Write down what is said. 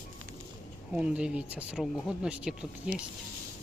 Вон, дивіться, срок годності тут є.